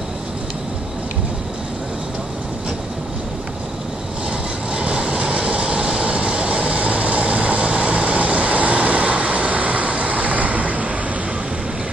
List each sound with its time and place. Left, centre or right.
4.7 s vehicle: right